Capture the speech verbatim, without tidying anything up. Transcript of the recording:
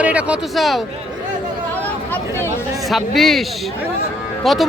এটা কত চাও? ছাব্বিশ। কত?